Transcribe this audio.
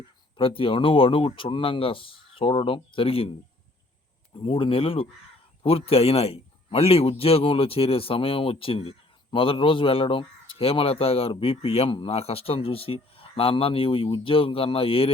ప్రతి అణువు అణువు క్షుణ్ణంగా చూడడం జరిగింది. 3 నెలలు పూర్తి అయినాయి. మళ్ళీ ఉద్యోగంలో చేరే సమయం వచ్చింది. మొదటి రోజు వెళ్ళడం, హేమలత గారు BPM నా కష్టం చూసి, నాన్న నీవు ఈ ఉద్యోగం కన్నా ఏరే.